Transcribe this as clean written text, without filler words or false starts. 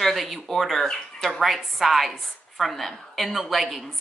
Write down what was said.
Sure that you order the right size from them in the leggings.